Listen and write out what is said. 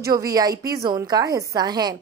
जो VIP zone का हिस्सा हैं।